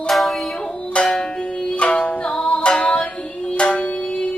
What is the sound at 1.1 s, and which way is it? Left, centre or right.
Music, left.